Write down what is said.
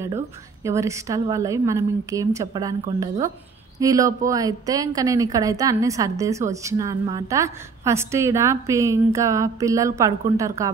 ఎవరి ఇష్టాలు వాళ్ళవి, మనం ఇంకేం చెప్పడానికి ఉండదు. ఈలోపు అయితే ఇంకా నేను ఇక్కడైతే అన్నీ సర్దేసి వచ్చిన అనమాట. ఫస్ట్ ఈడ ఇంకా పిల్లలు పడుకుంటారు.